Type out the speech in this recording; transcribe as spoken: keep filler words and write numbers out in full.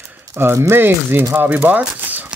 Amazing Hobby Box.